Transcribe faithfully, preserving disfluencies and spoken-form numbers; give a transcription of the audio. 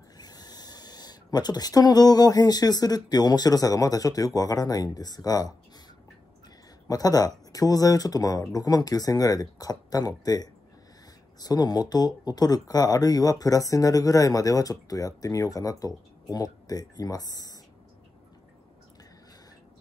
まあちょっと人の動画を編集するっていう面白さがまだちょっとよくわからないんですが、まあただ、教材をちょっとまあろくまんきゅうせんえんぐらいで買ったので、その元を取るか、あるいはプラスになるぐらいまではちょっとやってみようかなと思っています。